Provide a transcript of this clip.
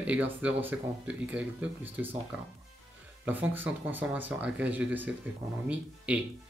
Égale 0,52 Y2 plus 240. La fonction de consommation agrégée de cette économie est.